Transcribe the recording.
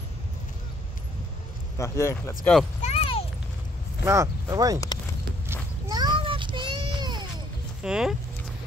តោះយើង Let's go. មកទៅវិញ No, ហឹម។